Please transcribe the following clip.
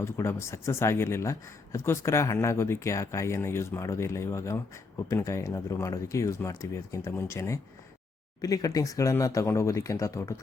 ಕೂಡ ಸಕ್ಸಸ್ ಆಗಿರಲಿಲ್ಲ. ಅದಕ್ಕೋಸ್ಕರ ಹಣ್ಣಾಗೋದಕ್ಕೆ ಆ ಕಾಯಿಯನ್ನು ಯೂಸ್ ಮಾಡೋದೇ ಇಲ್ಲ. ಇವಾಗ ಉಪ್ಪಿನಕಾಯಿ ಏನಾದರೂ ಮಾಡೋದಕ್ಕೆ ಯೂಸ್ ಮಾಡ್ತೀವಿ. ಅದಕ್ಕಿಂತ ಮುಂಚೆನೇ ಪಿಲಿ ಕಟ್ಟಿಂಗ್ಸ್ಗಳನ್ನು ತಗೊಂಡೋಗೋದಕ್ಕೆ ಅಂತ ತೋಟದ.